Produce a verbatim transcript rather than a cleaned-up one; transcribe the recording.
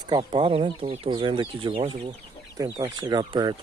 Escaparam, né? Tô, tô vendo aqui de longe, vou tentar chegar perto.